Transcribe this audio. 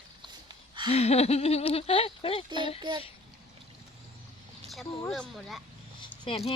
เกลือแคบหมูเริ่มหมดแล้ว แซ่บแฮ